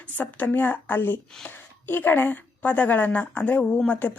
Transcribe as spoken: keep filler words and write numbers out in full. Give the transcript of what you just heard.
ಸಪ್ತಮಿಯ ಅಲ್ಲಿ. ಈ ಕಡೆ ಪದಗಳನ್ನು ಅಂದರೆ ಹೂ ಮತ್ತು.